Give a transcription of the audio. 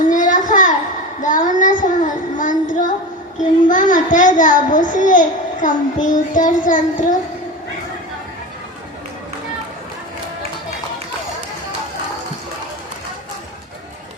মনে রাখার দাও না সহজ মন্ত্র, কিংবা মাথায় দাও বসিয়ে কম্পিউটার যন্ত্র।